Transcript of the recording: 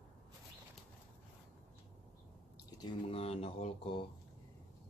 Ito yung mga na-haul ko.